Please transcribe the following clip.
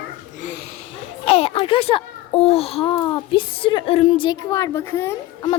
Arkadaşlar oha, bir sürü örümcek var bakın. Ama